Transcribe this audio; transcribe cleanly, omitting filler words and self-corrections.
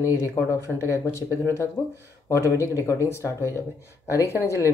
এই রেকর্ড অপশানটাকে একবার চেপে ধরে থাকবো, automatic recording start হয়ে যাবে। আর এখানে যে